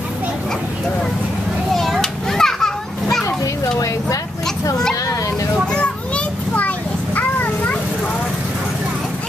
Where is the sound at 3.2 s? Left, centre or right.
Left.